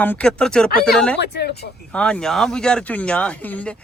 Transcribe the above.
നമുക്ക് എത്ര ചെറുപ്പത്തിലല്ലേ? ആ, ഞാൻ വിചാരിച്ചു ഞാൻ.